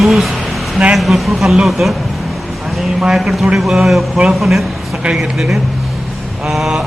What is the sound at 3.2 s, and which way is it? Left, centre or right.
Speech, centre.